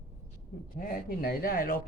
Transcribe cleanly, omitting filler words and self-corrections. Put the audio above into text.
ที่แท้ที่ไหนได้เรา